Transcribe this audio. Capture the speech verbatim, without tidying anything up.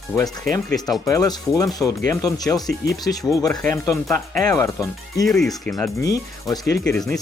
Вест Хем, Крістал Пелес, Фулем, Саутгемптон, Челсі, Іпсвіч, Вулверхемптон та Евертон. Іриски на дні, оскільки різниця.